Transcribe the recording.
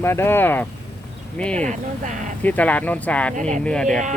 มาเด้อ มี ตลาดโนนสะอาด ที่ตลาดโนนสะอาดนี่เนื้อแดด